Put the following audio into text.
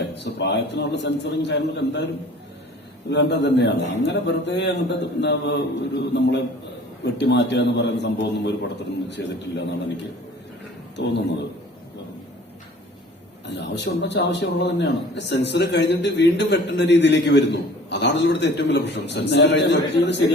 So പ്രായത്തിനുള്ള censoring കാര്യങ്ങളൊക്കെ എന്തായാലും വേണ്ടത് തന്നെയാണ്. അങ്ങനെ വെറുതെ അങ്ങോട്ട് ഒരു നമ്മളെ വെട്ടിമാറ്റുക എന്ന് പറയുന്ന സംഭവമൊന്നും ഒരു പടത്തിലും ചെയ്തിട്ടില്ല എന്നാണ് എനിക്ക് തോന്നുന്നത്. അതിന് ആവശ്യമുണ്ടോ വെച്ചാൽ ആവശ്യമുള്ളത് തന്നെയാണ്. സെൻസർ കഴിഞ്ഞിട്ട് വീണ്ടും വെട്ടേണ്ട രീതിയിലേക്ക് വരുന്നു. അതാണല്ലോ ഇവിടുത്തെ ഏറ്റവും വലിയ പ്രശ്നം. സെൻസർ കഴിഞ്ഞ് നേരത്തെ വെട്ടിയത്.